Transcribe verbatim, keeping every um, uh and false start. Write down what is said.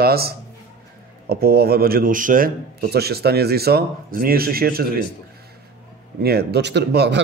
Czas o połowę będzie dłuższy, to co się stanie z I S O? Zmniejszy się czy zwiększy? Nie, do cztery, bo